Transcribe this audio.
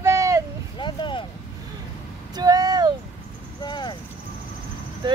11. 12. 12.